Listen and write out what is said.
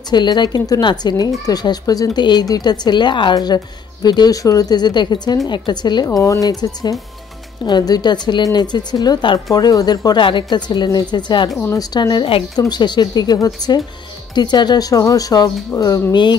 ছেলেরা কিন্তু নাচেনি। তো শেষ পর্যন্ত এই দুইটা ছেলে, আর ভিডিও শুরুতে যে দেখেছেন একটা ছেলে ও নেচেছে, দুইটা ছেলে নেচেছিল, তারপরে ওদের পরে আরেকটা ছেলে নেচেছে। আর অনুষ্ঠানের একদম শেষের দিকে হচ্ছে টিচাররা সহ সব মেয়ে।